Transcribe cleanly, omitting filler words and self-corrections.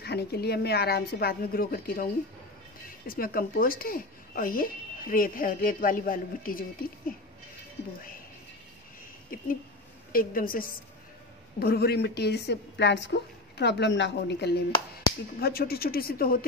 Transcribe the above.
खाने के लिए मैं आराम से बाद में ग्रो करती रहूँगी। इसमें कंपोस्ट है और ये रेत है, रेत वाली बालू मिट्टी जो होती है वो है। कितनी एकदम से भुरभुरी मिट्टी है जिससे प्लांट्स को प्रॉब्लम ना हो निकलने में, क्योंकि बहुत छोटी छोटी सी तो होती।